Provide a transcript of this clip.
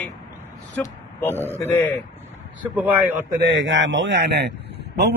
Super today, super white of today, ngày mỗi ngày này.